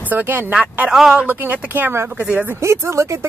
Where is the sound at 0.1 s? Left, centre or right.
Right.